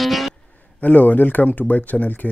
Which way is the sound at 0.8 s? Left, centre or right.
Left.